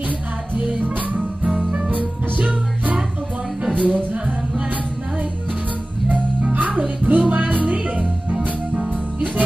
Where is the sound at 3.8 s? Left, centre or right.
Right.